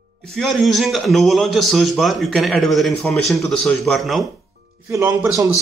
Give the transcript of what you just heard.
If you are using a NovaLauncher search bar, you can add weather information to the search bar now. If you long press on the